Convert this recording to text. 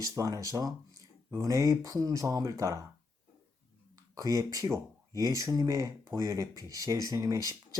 그리스도 안에서 은혜의 풍성함을 따라 그의 피로, 예수님의 보혈의 피, 예수님의 십자가.